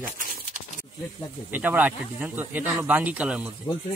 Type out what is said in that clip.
এটা আবার আরেকটা ডিজাইন। তো এটা হলো বাঙ্গি কালারের মধ্যে।